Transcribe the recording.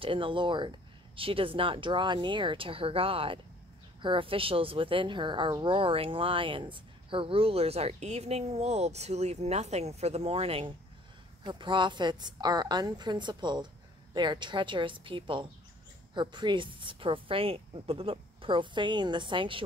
In the Lord. She does not draw near to her God. Her officials within her are roaring lions. Her rulers are evening wolves who leave nothing for the morning. Her prophets are unprincipled. They are treacherous people. Her priests profane the sanctuary.